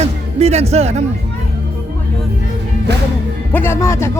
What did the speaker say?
มีแดนเซอร์นำ เดี๋ยวเพิ่นจะมาจากเกา